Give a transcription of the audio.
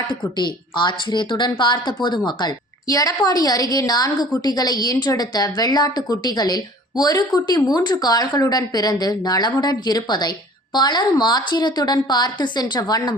ஆட்டுக்குட்டி ஆச்சரியத்துடன் பார்த்த பொதுமக்கள். எடப்பாடி அருகே 4 குட்டிகளை ஈன்றெடுத்த வெள்ளாட்டு குட்டிகளில் ஒரு குட்டி 3 கால்களுடன் பிறந்து நலமுடன் இருப்பதை பலரும் ஆச்சரியத்துடன் பார்த்து சென்ற வண்ணம்.